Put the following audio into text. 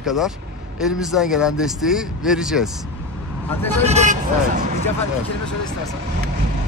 Kadar elimizden gelen desteği vereceğiz. Arkadaşlar, evet. Cafer, iki kelime söyle istersen.